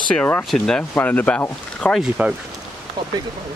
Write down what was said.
See a rat in there running about. Crazy folks. Quite big as well.